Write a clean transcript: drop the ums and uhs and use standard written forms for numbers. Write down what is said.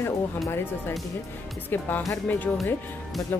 वो हमारे सोसाइटी है। इसके बाहर में जो है मतलब।